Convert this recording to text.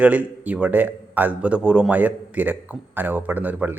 ഇവിടെ അത്ഭുതപൂർവമായ തിരക്കും അനുഭവപ്പെടുന്ന ഒരു പള്ളി.